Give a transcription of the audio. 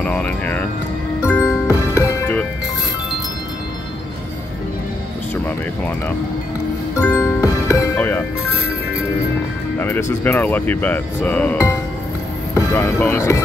On in here. Do it. Mr. Mummy, come on now. Oh yeah. I mean, this has been our lucky bet, so we've gotten bonuses.